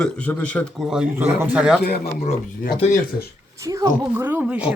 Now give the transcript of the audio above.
Żeby szedł kurwa jutro na komisariat. Co ja mam robić? Nie? A ty nie chcesz. Cicho, bo gruby się.